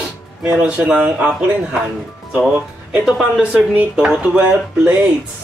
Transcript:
Meron siya ng apple in hand. So, ito pang reserve nito, 12 plates.